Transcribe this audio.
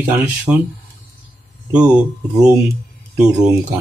Connection to room to room.